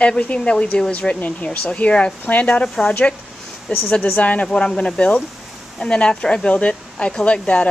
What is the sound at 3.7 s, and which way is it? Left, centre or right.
Speech, left.